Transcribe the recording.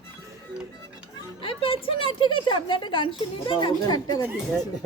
আমি পাচ্ছি না, ঠিক আছে, আপনি একটা গান শুনিয়ে দেন, আমি 60 টাকা দিচ্ছি।